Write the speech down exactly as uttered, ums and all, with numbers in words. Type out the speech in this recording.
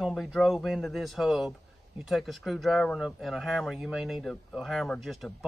Gonna be drove into this hub. You take a screwdriver and a, and a hammer. You may need a, a hammer just to